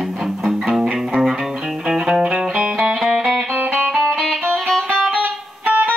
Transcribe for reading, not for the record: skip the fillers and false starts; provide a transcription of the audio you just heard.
(no speech)